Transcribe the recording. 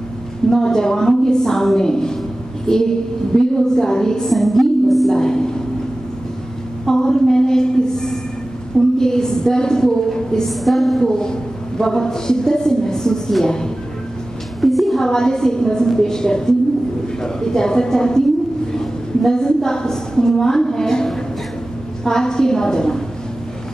नौजवानों के सामने एक बेरोज़गारी एक संगीन मसला है और मैंने उनके इस दर्द को, इस दर्द को बहुत शिद्दत से महसूस किया है। इसी हवाले से एक नज़्म पेश करती हूँ, इजाज़त चाहती हूँ। नज़्म का उन्वान है आज के नौजवान।